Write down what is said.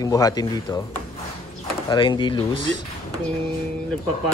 Buhatin dito para hindi loose. Kung nagpapa